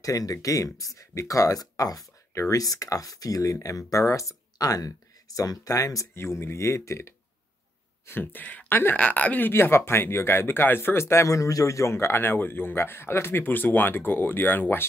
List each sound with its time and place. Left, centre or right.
0.0 s speech: left
2.5 s speech: left
6.1 s speech: left
8.1 s speech: left
9.5 s speech: left